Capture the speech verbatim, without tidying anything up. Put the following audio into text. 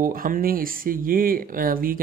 हमने इससे ये वी।